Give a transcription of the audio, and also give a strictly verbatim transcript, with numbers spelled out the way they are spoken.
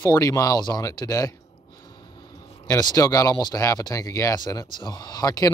forty miles on it today. And it's still got almost a half a tank of gas in it, so I cannot.